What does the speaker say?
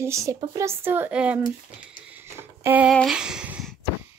Po prostu.